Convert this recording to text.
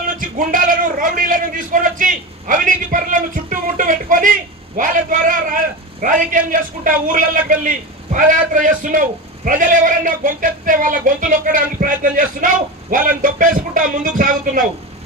నుంచి గుండాలను, రౌడీలను తీసుకొని వచ్చి అవినీతి పరులను చుట్టుముట్టు పెట్టుకొని వాళ్ళ ద్వారా రాజకీయం చేసుకుంటా ఊర్లలోకి వెళ్ళి పాదయాత్ర చేస్తున్నావు. ప్రజలు ఎవరన్నా గొంతెత్తితే వాళ్ళ గొంతు నొక్కడానికి ప్రయత్నం చేస్తున్నావు, వాళ్ళని దొప్పేసుకుంటా ముందుకు సాగుతున్నావు.